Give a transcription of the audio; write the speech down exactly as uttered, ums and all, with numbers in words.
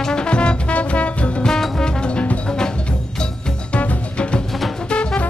(no speech)